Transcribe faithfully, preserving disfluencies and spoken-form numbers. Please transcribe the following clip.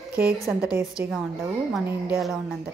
Cakes అంత టేస్టీగా ఉండవు మన ఇండియాలో ఉన్నంత.